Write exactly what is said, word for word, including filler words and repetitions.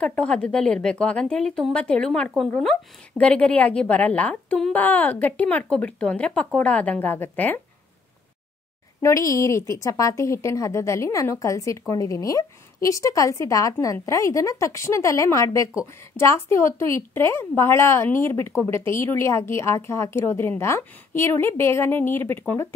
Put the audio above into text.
ಕಟ್ಟೋ ಹದದಲ್ಲಿ ಇರಬೇಕು. ಹಾಗಂತೇಳಿ ತುಂಬ ತೆಳು ಮಾಡ್ಕೊಂಡ್ರು ಗರಿಗರಿಯಾಗಿ ಬರಲ್ಲ. ತುಂಬ ಗಟ್ಟಿ ಮಾಡ್ಕೊಬಿಡ್ತು ಅಂದರೆ ಪಕೋಡ ಆದಂಗೆ ಆಗುತ್ತೆ. ನೋಡಿ, ಈ ರೀತಿ ಚಪಾತಿ ಹಿಟ್ಟಿನ ಹದದಲ್ಲಿ ನಾನು ಕಲಸಿಟ್ಕೊಂಡಿದ್ದೀನಿ. ಇಷ್ಟು ಕಲಸಿದಾದ ನಂತರ ಇದನ್ನು ತಕ್ಷಣದಲ್ಲೇ ಮಾಡಬೇಕು. ಜಾಸ್ತಿ ಹೊತ್ತು ಇಟ್ಟರೆ ಬಹಳ ನೀರು ಬಿಟ್ಕೊಬಿಡುತ್ತೆ. ಈರುಳ್ಳಿ ಹಾಕಿ ಹಾಕಿ ಹಾಕಿರೋದ್ರಿಂದ ಈರುಳ್ಳಿ ಬೇಗನೆ ನೀರು ಬಿಟ್ಕೊಂಡು.